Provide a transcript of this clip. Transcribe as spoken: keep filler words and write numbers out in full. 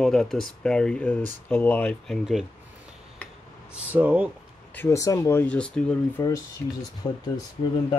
That this battery is alive and good. So to assemble, you just do the reverse. You just put this ribbon back.